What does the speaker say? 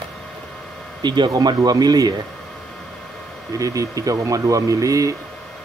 3,2 mili ya. Jadi di 3,2 mili.